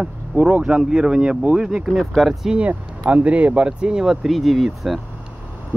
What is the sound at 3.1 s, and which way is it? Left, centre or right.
Speech, right.